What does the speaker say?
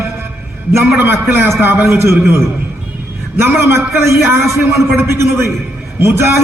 നമ്മുടെ മക്കളെ ആ സ്ഥാപനങ്ങൾ ചേർക്കുന്നത്. നമ്മുടെ മക്കളെ ഈ ആശയമാണ് പഠിപ്പിക്കുന്നത്. മുജാഹിദ്.